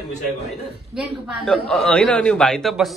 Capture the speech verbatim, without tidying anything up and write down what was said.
होइन, अनि भाइ त बस।